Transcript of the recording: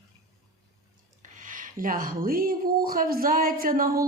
Лягли вуха в зайця на голову.